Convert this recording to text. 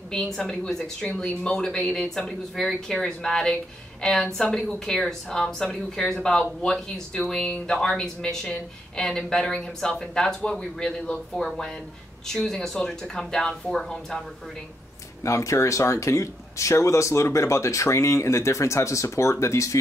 Being somebody who is extremely motivated, somebody who's very charismatic, and somebody who cares, about what he's doing, the Army's mission, and in bettering himself. And that's what we really look for when choosing a soldier to come down for hometown recruiting. Now I'm curious, Sergeant, can you share with us a little bit about the training and the different types of support that these